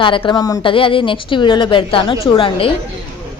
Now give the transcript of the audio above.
కార్యక్రమం ఉంటుంది. అది నెక్స్ట్ వీడియోలో పెడతాను, చూడండి.